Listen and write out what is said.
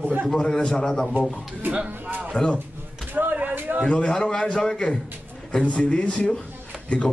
Porque tú no regresarás tampoco. Hello. Y lo dejaron a él, ¿sabe qué? En cilicio y con